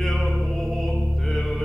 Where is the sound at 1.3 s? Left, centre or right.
Centre.